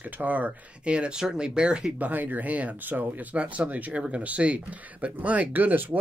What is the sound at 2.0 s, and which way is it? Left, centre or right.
Speech, right.